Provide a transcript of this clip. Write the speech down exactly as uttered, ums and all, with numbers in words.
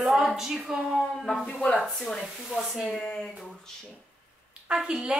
Logico. Ma più colazione, più cose dolci. Achille.